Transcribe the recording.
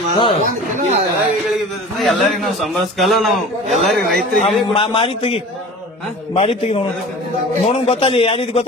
ಎಲ್ಲರಿಗೂ ನಾವು ಸಂಬಳಸ್ಕಲ್ಲ, ನಾವು ಎಲ್ಲರಿಗೂ ರೈತರಿಗೆ. ಮಾರಿ ತೆಗಿ, ಮಾರಿ ತೆಗಿ, ನೋಡೋಣ ನೋಡೋಣ, ಗೊತ್ತಲ್ಲಿ ಯಾರಿದ್ ಗೊತ್ತ.